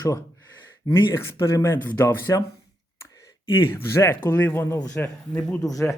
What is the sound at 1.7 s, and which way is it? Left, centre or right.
Speech, left.